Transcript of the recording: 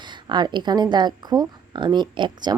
আর এখানে দেখো আমি এক চামচ।